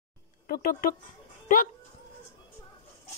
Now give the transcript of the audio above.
Tok tok tok tok.